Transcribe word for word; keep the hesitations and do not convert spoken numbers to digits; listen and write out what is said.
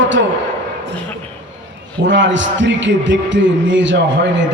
মতো ওনার স্ত্রীকে দেখতে নিয়ে যাওয়া হয়নি।